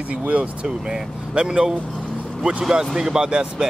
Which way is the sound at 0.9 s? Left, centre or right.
Right.